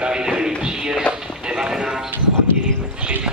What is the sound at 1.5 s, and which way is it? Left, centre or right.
Speech, centre.